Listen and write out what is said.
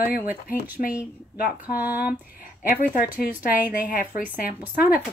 Familiar with pinchme.com. Every third Tuesday, they have free samples. Sign up for